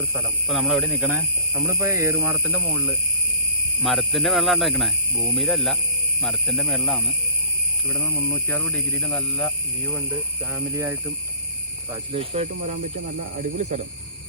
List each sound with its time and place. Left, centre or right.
0.1 s speech: centre
10.5 s speech: centre
12.1 s speech: centre
13.6 s speech: right